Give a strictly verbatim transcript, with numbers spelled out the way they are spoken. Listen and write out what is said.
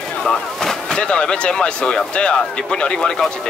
来，这当然欲煎莫烧盐，这啊日本料理我咧搞一。